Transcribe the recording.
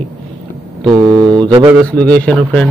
तो ज़बरदस्त लोकेशन है फ्रेंड।